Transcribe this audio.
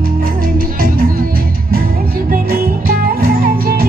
आज बने का.